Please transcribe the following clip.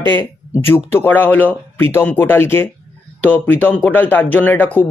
যুক্ত করা হলো প্রীতম কোটালকে। তো প্রীতম কোটাল তার জন্য এটা খুব